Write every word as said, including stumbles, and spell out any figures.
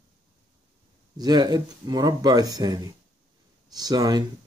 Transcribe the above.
زائد مربع الثاني sine.